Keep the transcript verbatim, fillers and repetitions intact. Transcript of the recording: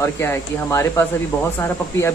और क्या है कि हमारे पास अभी बहुत सारा पप्पी।